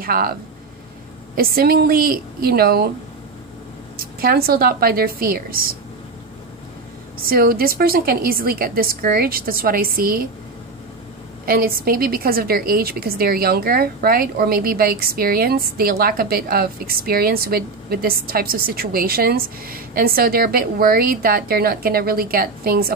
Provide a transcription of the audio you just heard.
Have is seemingly, you know, canceled out by their fears. So this person can easily get discouraged. That's what I see. And it's maybe because of their age, because they're younger, right? Or maybe by experience, they lack a bit of experience with these types of situations. And so they're a bit worried that they're not going to really get things.